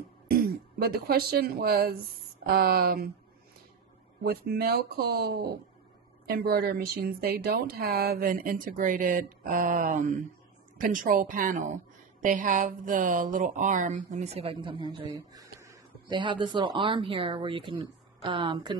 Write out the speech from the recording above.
But the question was, with Melco embroidery machines, they don't have an integrated control panel. They have the little arm. Let me see if I can come here and show you. They have this little arm here where you can